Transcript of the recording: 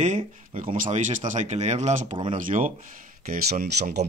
Porque como sabéis, estas hay que leerlas, o por lo menos yo, que son.